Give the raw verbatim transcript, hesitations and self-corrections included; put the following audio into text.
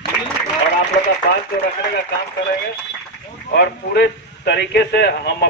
और आप लोग का बात को रखने का काम करेंगे और पूरे तरीके से हम।